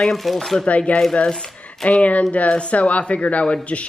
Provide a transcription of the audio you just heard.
Samples that they gave us. And so I figured I would just